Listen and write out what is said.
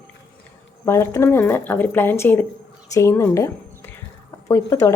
വളർത്തണമെന്ന് അവർ plan ചെയ്യുന്നുണ്ട്. അപ്പോൾ ഇപ്പോൾ.